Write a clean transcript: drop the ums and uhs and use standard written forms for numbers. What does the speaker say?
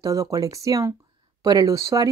Todo Colección por el usuario.